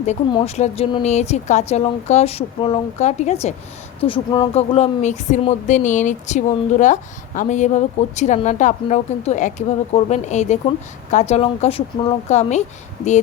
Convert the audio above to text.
দেখুন মশলার জন্য নিয়েছি কাঁচা লঙ্কা, শুকনো লঙ্কা, ঠিক আছে? তো শুকনো লঙ্কাগুলো আমি মিক্সির মধ্যে নিয়ে নিচ্ছি বন্ধুরা। আমি যেভাবে করছি রান্নাটা আপনারাও কিন্তু একইভাবে করবেন। এই দেখুন কাঁচা লঙ্কা, শুকনো লঙ্কা আমি দিয়ে।